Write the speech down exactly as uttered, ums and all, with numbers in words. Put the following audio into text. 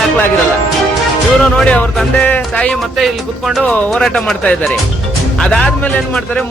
ದಾಖಲಾಗಿರಲ್ಲ. ಇವರು ನೋಡಿ, ಅವ್ರ ತಂದೆ ತಾಯಿ ಮತ್ತೆ ಇಲ್ಲಿ ಕುತ್ಕೊಂಡು ಹೋರಾಟ ಮಾಡ್ತಾ ಇದ್ದಾರೆ. ಅದಾದ್ಮೇಲೆ ಏನ್ ಮಾಡ್ತಾರೆ?